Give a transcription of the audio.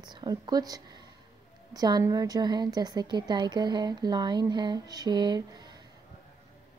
और कुछ जानवर जो हैं, जैसे कि टाइगर है, लायन है, शेर।